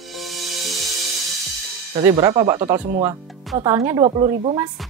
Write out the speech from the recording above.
Jadi berapa, Mbak, total semua? Totalnya 20.000, Mas.